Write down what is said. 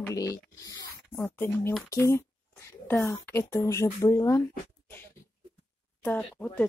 Рублей. Вот они мелкие. Так, это уже было. Так, вот.